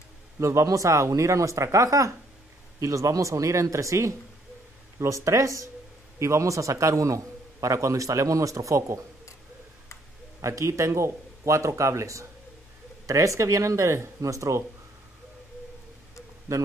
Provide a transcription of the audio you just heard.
Los vamos a unir a nuestra caja y los vamos a unir entre sí, los tres, y vamos a sacar uno para cuando instalemos nuestro foco. Aquí tengo cuatro cables, tres que vienen de nuestro